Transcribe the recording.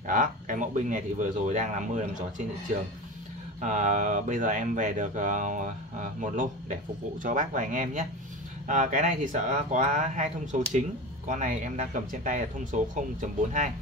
Đó, cái mẫu pin này thì vừa rồi đang làm mưa làm gió trên thị trường. Bây giờ em về được một lô để phục vụ cho bác và anh em nhé. Cái này thì sẽ có hai thông số chính. Con này em đang cầm trên tay là thông số 0.42.